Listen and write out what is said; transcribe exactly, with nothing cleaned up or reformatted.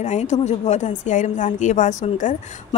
आई तो मुझे बहुत हंसी आई रमज़ान की ये बात सुनकर।